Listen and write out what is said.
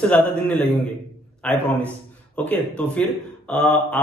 ज़्यादा दिन नहीं लगेंगे, I promise. Okay, तो फिर।